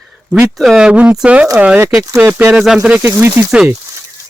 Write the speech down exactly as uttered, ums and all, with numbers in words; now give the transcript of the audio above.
वीत अं, उंच अं, एक एक पे- पेऱ्याचं अंतर एक एक वीतीचं आहे.